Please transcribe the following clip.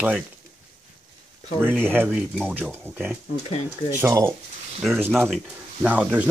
Like really heavy mojo, okay? Okay, good. So there is nothing. Now, there's